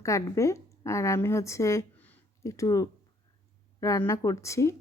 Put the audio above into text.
কাটবে, আর আমি হচ্ছে একটু রান্না করছি।